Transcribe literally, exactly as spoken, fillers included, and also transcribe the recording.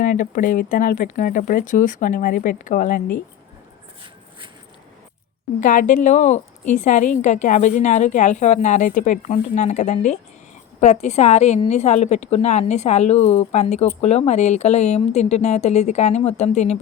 పెట్టుకునేటప్పుడే, విత్తనాలు పెట్టుకునేటప్పుడే చూసుకొని మరీ పెట్టుకోవాలండి. గార్డెన్లో ఈసారి ఇంకా క్యాబేజీ నారు, క్యాలీఫ్లవర్ నారు అయితే పెట్టుకుంటున్నాను కదండి. ప్రతిసారి ఎన్నిసార్లు పెట్టుకున్నా అన్నిసార్లు పందికొక్కులో మరి ఎలుకలో ఏం తింటున్నాయో తెలియదు కానీ మొత్తం తిని.